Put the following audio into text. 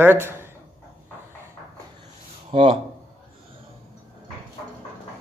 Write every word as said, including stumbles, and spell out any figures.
Certo? Ó.